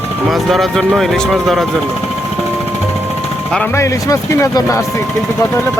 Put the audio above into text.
মাছ ধরার জন্য, ইলিশ মাছ ধরার জন্য। আর আমরা ইলিশ মাছ কেনার জন্য আসছি, কিন্তু কথা হলে।